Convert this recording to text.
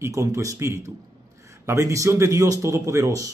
Y con tu espíritu. La bendición de Dios Todopoderoso,